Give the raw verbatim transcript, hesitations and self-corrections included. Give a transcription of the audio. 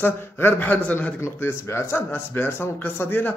غير بحال مثلا هذيك النقطة ديال سبع عرسان، سبع عرسان والقصه ديالها.